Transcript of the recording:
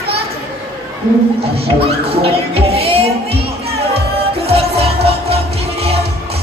Here we go.